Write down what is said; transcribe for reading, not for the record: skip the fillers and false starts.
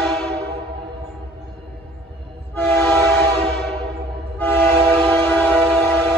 (no speech)